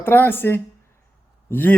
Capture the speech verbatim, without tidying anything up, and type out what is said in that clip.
Трасі.